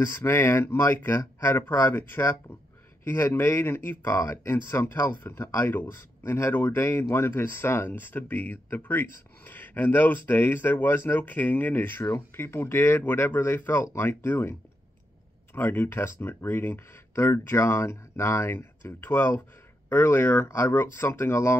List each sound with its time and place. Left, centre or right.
0.0 s speech: left
15.5 s speech: left